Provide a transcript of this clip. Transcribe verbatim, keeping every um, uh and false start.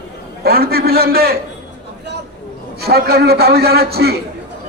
অনতিবিলম্বে সরকারের দাবি জানাচ্ছি।